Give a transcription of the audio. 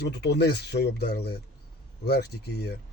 Тут низ все обдерли, верх тільки є.